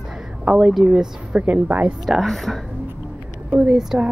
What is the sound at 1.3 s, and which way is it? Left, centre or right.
Speech, right.